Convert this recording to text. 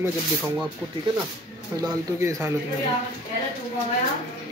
मैं जब दिखाऊंगा आपको, ठीक है ना। फिलहाल तो कि इस हालत में।